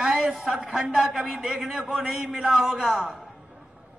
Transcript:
सतखंडा कभी देखने को नहीं मिला होगा।